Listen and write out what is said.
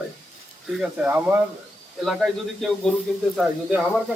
ঠিক আছে, আমার এলাকায় যদি কেউ গরু কিনতে চায়, যদি আমার কাছে।